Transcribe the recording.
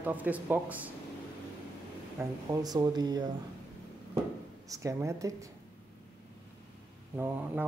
Of this box, and also the schematic. Now